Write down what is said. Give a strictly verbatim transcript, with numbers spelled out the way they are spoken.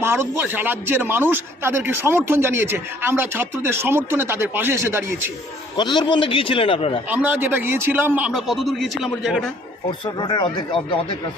ভারতবর্ষ রাজ্যের মানুষ তাদেরকে সমর্থন জানিয়েছে। আমরা ছাত্রদের সমর্থনে তাদের পাশে এসে দাঁড়িয়েছি। কতদূর পর্যন্ত গিয়েছিলেন আপনারা? আমরা যেটা গিয়েছিলাম, আমরা কতদূর গিয়েছিলাম ওই জায়গাটা? ফোরশোর রোডের অর্ধেক অর্ধেক।